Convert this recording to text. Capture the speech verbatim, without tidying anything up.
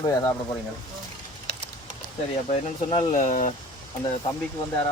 சாப்பிட போறீங்க. சரி, அப்போ என்னென்னு சொன்னால் அந்த தம்பிக்கு வந்து யாராவது.